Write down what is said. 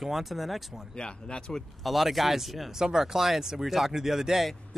Go on to the next one. Yeah, and that's what a lot of guys, Huge, yeah. some of our clients that we were talking to the other day,